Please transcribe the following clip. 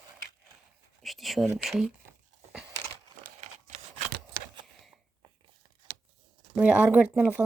İşte şöyle bir şey. Böyle algoritmalı falan.